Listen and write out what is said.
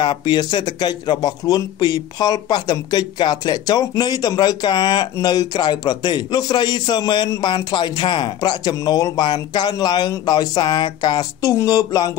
ការពារសេដ្ឋកិច្ចរបស់ខ្លួនពីផលប៉ះទង្គិចការធ្លាក់ចុះនៃតម្រូវការនៅក្រៅប្រទេស។ លោកស្រី Sherman បានថ្លែងថា ប្រាក់ចំណូលបានកើនឡើងដោយសារការស្ទុះងើបឡើង។